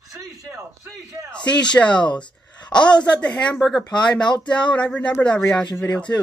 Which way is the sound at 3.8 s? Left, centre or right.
Centre.